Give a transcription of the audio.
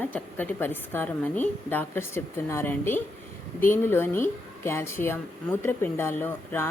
చక్కటి పరిష్కారం అని డాక్టర్స్ చెప్తున్నారండి. దీనిలోని కాల్షియం మూత్రపిండాల్లో.